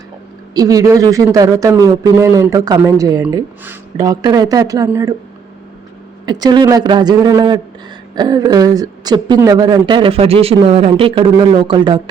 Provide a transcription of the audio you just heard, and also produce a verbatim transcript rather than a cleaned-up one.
ఈ వీడియో చూసిన తర్వాత మీ ఒపీనియన్ ఏంటో కమెంట్ చేయండి. డాక్టర్ అయితే అట్లా అన్నాడు. యాక్చువల్గా నాకు రాజేంద్ర నగర్ ఆ, చెప్పింది ఎవరంటే, రెఫర్ చేసింది ఎవరంటే ఇక్కడ ఉన్న లోకల్ డాక్టర్.